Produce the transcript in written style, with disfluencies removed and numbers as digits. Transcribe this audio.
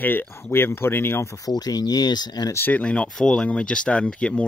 We haven't put any on for 14 years, and it's certainly not falling, and we're just starting to get more